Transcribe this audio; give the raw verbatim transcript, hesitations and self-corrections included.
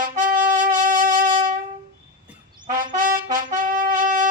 (no speech)